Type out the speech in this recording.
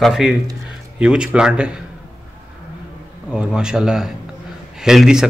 काफ़ी huge plant है और माशाल्लाह हेल्दी।